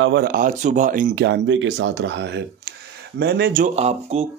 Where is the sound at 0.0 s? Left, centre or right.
Right.